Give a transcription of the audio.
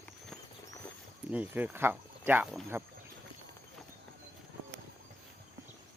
นี่คือข้าวเจ้านะครับ